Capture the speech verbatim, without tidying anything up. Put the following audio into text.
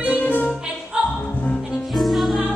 And oh, and he kissed her.